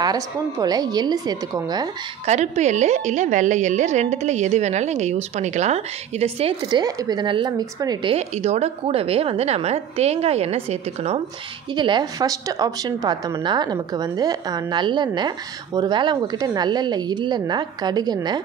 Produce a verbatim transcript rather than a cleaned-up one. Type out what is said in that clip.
அரை ஸ்பூன் போல் எள்ளு சேர்த்துக்கோங்க. கருப்பு எள்ளு இல்லை வெள்ளை எள்ளு ரெண்டுத்தில் எது வேணாலும் நீங்கள் யூஸ் பண்ணிக்கலாம். இதை சேர்த்துட்டு இப்போ இதை நல்லா மிக்ஸ் பண்ணிவிட்டு இதோட கூடவே வந்து நம்ம தேங்காய் எண்ணெய் சேர்த்துக்கணும். இதில் ஃபஸ்ட்டு ஆப்ஷன் பார்த்தோம்னா நமக்கு வந்து நல்லெண்ணெய். ஒரு வேளை உங்ககிட்ட நல்லெண்ணெய் இல்லைன்னா கடுகெண்ணெய்.